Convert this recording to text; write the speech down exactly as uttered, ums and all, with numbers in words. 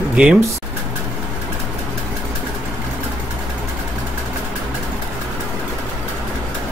Games.